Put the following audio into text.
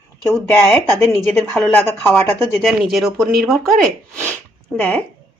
কেউ দেয়, তাদের নিজেদের ভালো লাগা খাওয়াটা তো যে যার নিজের ওপর নির্ভর করে দেয়।